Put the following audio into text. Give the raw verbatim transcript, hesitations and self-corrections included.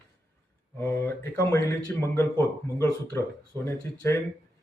अ, एका महिलेची मंगलपोत, मंगळसूत्र, सोन्याची चैन.